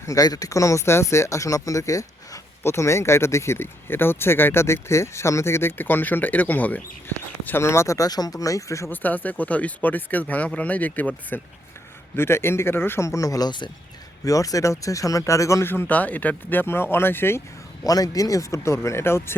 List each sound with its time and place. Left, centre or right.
0.0 s speech: left
7.4 s speech: left
8.9 s speech: left
12.1 s speech: left
13.1 s speech: left
14.3 s speech: left
15.6 s speech: left
15.9 s speech: left
17.8 s speech: left